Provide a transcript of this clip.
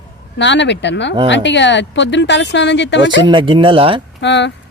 నానబెట్టన్నా అంటే ఇక పొద్దున్న తల స్నానం చేస్తామంటే చిన్న గిన్నెల.